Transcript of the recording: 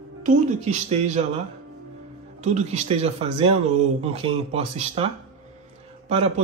Tudo que esteja lá, tudo que esteja fazendo ou com quem possa estar, para